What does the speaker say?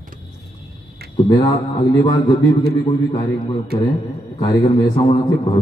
तो मेरा अगली बार जब भी कभी कोई भी कार्यक्रम करें, कार्यक्रम ऐसा होना चाहिए।